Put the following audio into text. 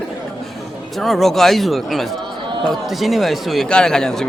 ကျွန်တော် rocker ကြီးဆိုတော့သီချင်းတွေပဲဆိုရင်ကတဲ့ခါကျရင်။